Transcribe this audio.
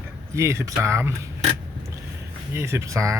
23 23.